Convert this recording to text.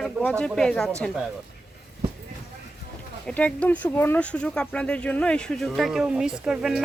গজে পেয়ে যাচ্ছেন। এটা একদম সুবর্ণ সুযোগ আপনাদের জন্য, এই সুযোগটা কেউ মিস করবেন না।